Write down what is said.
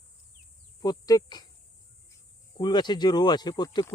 প্রত্যেক কুল গাছের যে রো আছে, প্রত্যেক।